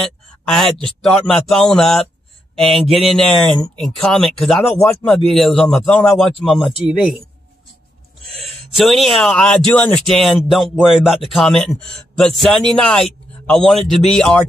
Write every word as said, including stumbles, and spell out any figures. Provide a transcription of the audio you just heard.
I have to start my phone up and get in there and, and comment, 'cause I don't watch my videos on my phone. I watch them on my T V. So anyhow, I do understand. Don't worry about the commenting. But Sunday night, I want it to be our